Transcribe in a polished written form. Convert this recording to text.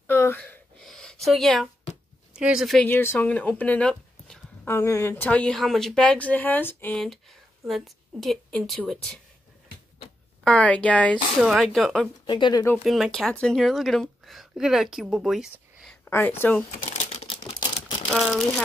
So yeah, here's a figure, so I'm going to open it up. I'm going to tell you how much bags it has, and let's get into it. Alright guys, so I got it open. My cat's in here. Look at him. Look at that cute boys. Alright, so we have